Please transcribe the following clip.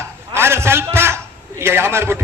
ಆದ್ರೆ ಸ್ವಲ್ಪ ಯಾಮಾರ್ಬಿಟ್ರು.